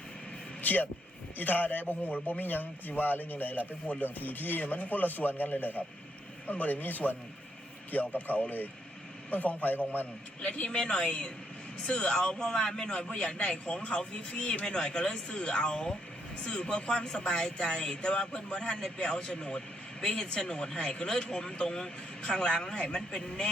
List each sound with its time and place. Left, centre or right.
0.6 s vehicle: left
1.4 s a man's voice: left
10.4 s speech: left